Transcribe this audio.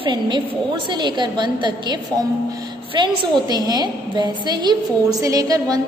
Friend में 4 से लेकर 1 तक के फॉर्म फ्रेंड्स होते हैं, वैसे ही 4 से लेकर 1।